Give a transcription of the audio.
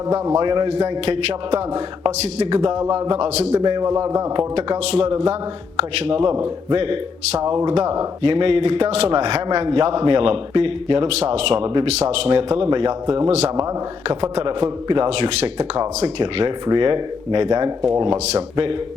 Mayonezden, ketçaptan, asitli gıdalardan, asitli meyvelerden, portakal sularından kaçınalım. Ve sahurda yemeği yedikten sonra hemen yatmayalım. Bir yarım saat sonra, bir saat sonra yatalım ve yattığımız zaman kafa tarafı biraz yüksekte kalsın ki reflüye neden olmasın. Ve